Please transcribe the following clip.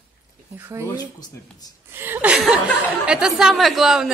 Михаил. Была очень вкусная пицца. Это самое главное.